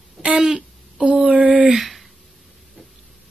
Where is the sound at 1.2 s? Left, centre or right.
Right.